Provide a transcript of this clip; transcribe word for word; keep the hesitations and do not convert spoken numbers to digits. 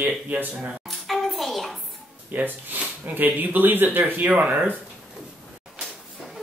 Yes or no? I would say yes. Yes. Okay, do you believe that they're here on Earth?